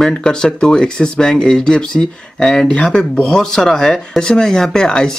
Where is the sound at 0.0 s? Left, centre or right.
Centre.